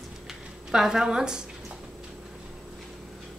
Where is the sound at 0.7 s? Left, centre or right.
Centre.